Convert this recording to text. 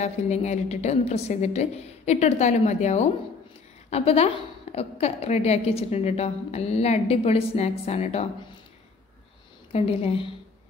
Filling അതിലിട്ടിട്ട് ഒന്ന് press ചെയ്തിട്ട് ഇട്ടെടുത്താലും മതിയാവും. അപ്പോൾ ഇതാ ഒക്കെ റെഡിയാക്കി വെച്ചിട്ടുണ്ട് കേട്ടോ. നല്ല അടിപൊളി സ്നാക്സാണ് കേട്ടോ. കണ്ടില്ലേ?